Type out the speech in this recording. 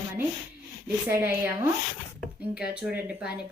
అని డిసైడ్ అయ్యాము. ఇంకా చూడండి.